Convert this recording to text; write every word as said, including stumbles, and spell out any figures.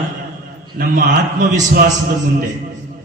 ನಮ್ಮ ಆತ್ಮವಿಶ್ವಾಸದ ಮುಂದೆ.